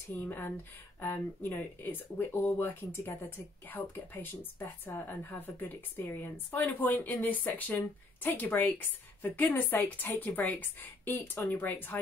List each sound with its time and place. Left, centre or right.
0.2 s speech: left